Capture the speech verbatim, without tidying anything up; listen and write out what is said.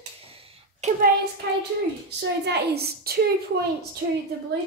Cabeus K two. So that is two points to the blue.